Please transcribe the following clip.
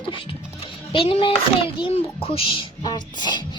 Düştü. Benim en sevdiğim bu kuş artık.